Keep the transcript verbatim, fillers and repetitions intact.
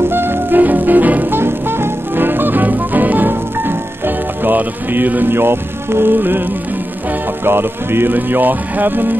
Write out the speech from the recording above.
I've got a feeling you're fooling. I've got a feeling you're having.